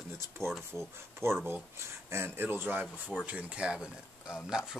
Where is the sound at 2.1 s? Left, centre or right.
Right.